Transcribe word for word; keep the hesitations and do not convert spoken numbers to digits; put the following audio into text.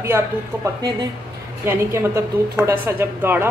अभी आप दूध को पकने दें, यानी कि मतलब दूध थोड़ा सा जब गाढ़ा।